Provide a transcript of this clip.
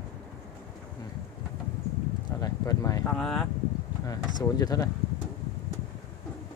เท่าไหร่เปิดใหม่ ตั้งแล้วนะ ศูนย์จุดเท่าไหร่